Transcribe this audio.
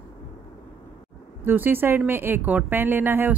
दूसरी साइड में एक और पैन लेना है।